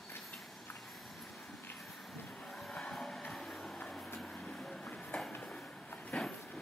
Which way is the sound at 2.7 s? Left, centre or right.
Centre.